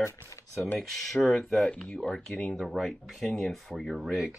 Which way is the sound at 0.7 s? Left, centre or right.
Centre.